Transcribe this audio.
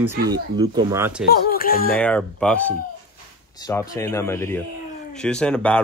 Me loukoumades, and they are bussin'. Stop saying that in my video. She was saying a bad